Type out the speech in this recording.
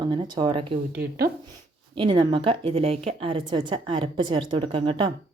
അങ്ങനെ ചോറൊക്കെ ഊറ്റിയിട്ടു. ഇനി നമുക്ക് ഇതിലേക്ക് അരച്ച് വെച്ച അരപ്പ് ചേർത്ത് കൊടുക്കാം കേട്ടോ.